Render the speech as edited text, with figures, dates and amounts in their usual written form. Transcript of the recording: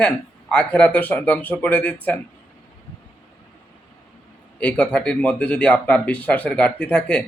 আখেরাতে ধ্বংস করে দিচ্ছেন। এই কথাটির মধ্যে যদি আপনার বিশ্বাসের ঘাটতি থাকে।